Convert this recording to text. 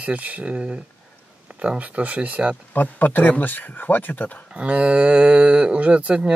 Там 160. Потребность хватит это? Уже центнер.